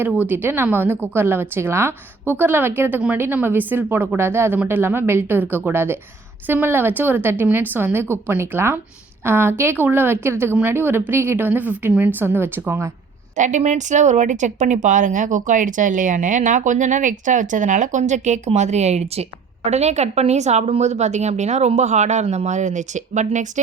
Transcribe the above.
ஊற்றிட்டு நம்ம வந்து குக்கரில் வச்சுக்கலாம். குக்கரில் வைக்கிறதுக்கு முன்னாடி நம்ம விசில் போடக்கூடாது. அது மட்டும் இல்லாமல் பெல்ட்டும் இருக்கக்கூடாது. சிம்மில் வச்சு ஒரு 30 மினிட்ஸ் வந்து குக் பண்ணிக்கலாம். கேக்கு உள்ளே வைக்கிறதுக்கு முன்னாடி ஒரு ப்ரீ ஹீட் வந்து 15 மினிட்ஸ் வந்து வச்சுக்கோங்க. 30 மினிட்ஸில் ஒரு வாட்டி செக் பண்ணி பாருங்கள், குக் ஆகிடுச்சா இல்லையான்னு. நான் கொஞ்ச நேரம் எக்ஸ்ட்ரா வச்சதுனால கொஞ்சம் கேக்கு மாதிரி ஆயிடுச்சு. உடனே கட் பண்ணி சாப்பிடும்போது பார்த்திங்க அப்படின்னா ரொம்ப ஹார்டாக இருந்த மாதிரி இருந்துச்சு. But next